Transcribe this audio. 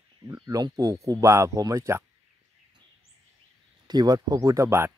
หลวงปู่ครูบาพรหมจักร ที่วัดพระพุทธบาท